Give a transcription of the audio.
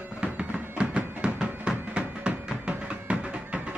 (no speech)